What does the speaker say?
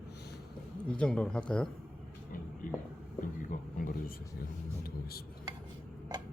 이 정도로 할까요? 여기가 안 가려주세요. 한 번 더 하겠습니다.